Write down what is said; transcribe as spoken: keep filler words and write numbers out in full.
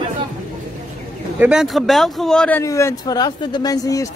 U bent gebeld geworden en u bent verrast dat de mensen hier staan.